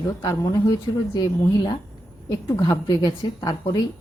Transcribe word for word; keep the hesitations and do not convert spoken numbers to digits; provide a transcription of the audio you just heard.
তার মনে হয়েছিল যে মহিলা একটু ঘাবড়ে গেছে, তারপরেই।